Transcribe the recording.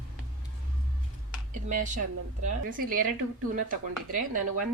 ಇದು ಮ್ಯಾಶ್ ಆದ ನಂತರ ಇಲ್ಲಿ 2 ಟೂನ ತಗೊಂಡಿದ್ರೆ ನಾನು 1.